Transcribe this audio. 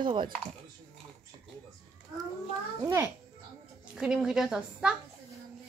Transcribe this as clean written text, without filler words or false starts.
그래가지고. 엄마. 네. 그림 그려졌어?